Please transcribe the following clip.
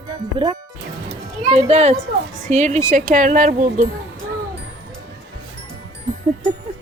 Bırak. Ferdat, sihirli şekerler buldum.